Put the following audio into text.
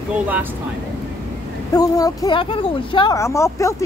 Go last time. Okay, I gotta go and shower. I'm all filthy.